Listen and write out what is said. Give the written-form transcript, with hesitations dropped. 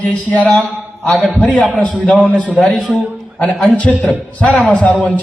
જય સિયારામ. આગળ ફરી આપણે સુવિધાઓને સુધારીશું અને અન્નક્ષેત્ર સારામાં સારું.